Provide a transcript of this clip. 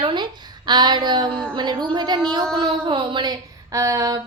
কারণে আর মানে room heater নিয়েও কোনো মানে।